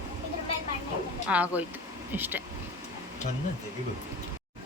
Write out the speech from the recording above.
ಇದ್ರ ಮೇಲೆ ಮಣ್ಣು. ಆಗೋಯ್ತು, ಇಷ್ಟೇ. ಚೆಂದ ತೆಗಿಬೇಕು.